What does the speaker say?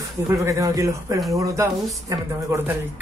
Disculpen que tengo aquí los pelos alborotados, ya me tengo que cortar el